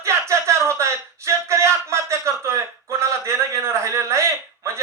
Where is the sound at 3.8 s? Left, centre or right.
Right.